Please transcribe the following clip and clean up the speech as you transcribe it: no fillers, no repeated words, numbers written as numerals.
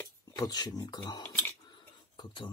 подшипника. Как-то.